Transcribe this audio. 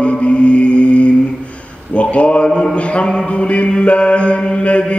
خالدين. وقالوا الحمد لله الذي.